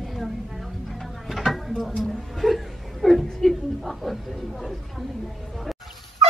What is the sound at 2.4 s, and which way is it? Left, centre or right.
Chuckle, centre.